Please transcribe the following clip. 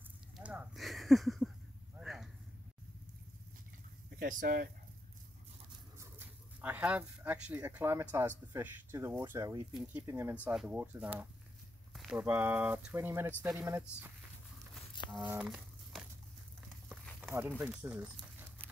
Lay down. Lay down. Okay, so I have actually acclimatized the fish to the water. We've been keeping them inside the water now for about 20 minutes, 30 minutes. Oh, I didn't bring scissors.